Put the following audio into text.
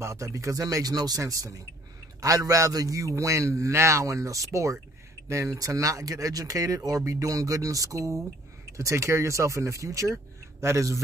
About that, because it makes no sense to me. I'd rather you win now in the sport than to not get educated or be doing good in school to take care of yourself in the future. That is